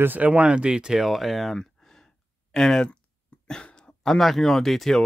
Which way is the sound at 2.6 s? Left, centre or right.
Centre.